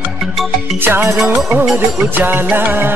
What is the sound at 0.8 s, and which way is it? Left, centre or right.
Music, right.